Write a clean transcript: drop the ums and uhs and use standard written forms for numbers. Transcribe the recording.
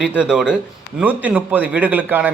முடித்ததோடு 130 வீடுகளுக்கான.